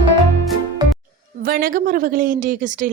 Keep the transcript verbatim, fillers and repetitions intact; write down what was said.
வணக்கம் உறவுகளே, இன்றைய கிறிஸ்டில்.